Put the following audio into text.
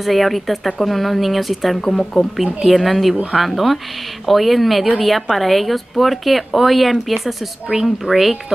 Ella ahorita está con unos niños y están como compitiendo en dibujando. Hoy es mediodía para ellos porque hoy ya empieza su spring break.